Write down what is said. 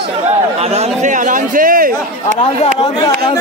आराम से आराम से आराम से आराम से आराम।